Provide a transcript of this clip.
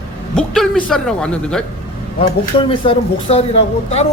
목덜미살이라고 안 하던가요? 아, 목덜미살은 목살이라고 따로.